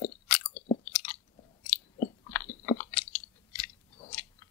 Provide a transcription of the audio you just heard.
(no speech)